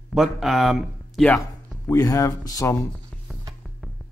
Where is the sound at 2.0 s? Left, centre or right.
Left.